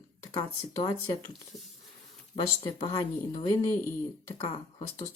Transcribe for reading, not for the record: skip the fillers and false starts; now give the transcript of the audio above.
Така ситуація тут, бачите, погані і новини, і така.